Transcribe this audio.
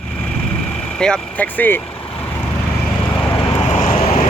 นี่ครับแท็กซี่